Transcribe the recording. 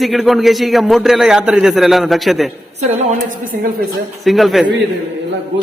ಹಿಡ್ಕೊಂಡು ಗೇಸಿ ಈಗ ಮೋಟ್ರ್ ಎಲ್ಲ ಯಾವ ತರ ಇದೆ ಸರ್ ಎಲ್ಲ ದಕ್ಷತೆ? ಸರ್, ಎಲ್ಲ 1 HP single phase. Single phase. ಇದೆ ಎಲ್ಲ.